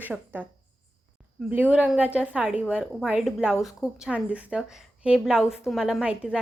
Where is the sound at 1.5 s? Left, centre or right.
Right.